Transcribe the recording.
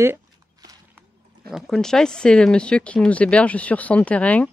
Alors Khun Chai, c'est le monsieur qui nous héberge sur son terrain.